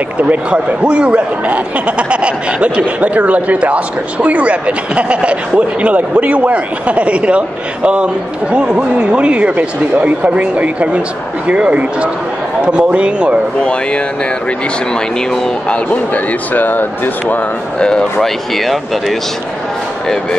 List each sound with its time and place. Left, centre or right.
0.2 s a man's voice: right
13.6 s speech: centre
15.7 s speech: left
17.7 s speech: centre
18.2 s speech: centre